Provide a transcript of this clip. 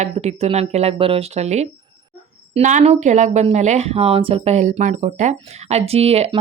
ಆಗಿಬಿಟ್ಟಿತ್ತು ನಾನು ಕೆಳಗೆ ಬರೋ ಅಷ್ಟರಲ್ಲಿ. ನಾನು ಕೆಳಗೆ ಬಂದಮೇಲೆ ಒಂದು ಸ್ವಲ್ಪ ಹೆಲ್ಪ್ ಮಾಡಿಕೊಟ್ಟೆ ಅಜ್ಜಿ.